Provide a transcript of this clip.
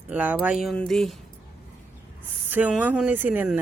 লাভ আইয়ন দি। সেউয়া হুনি চিনেন না?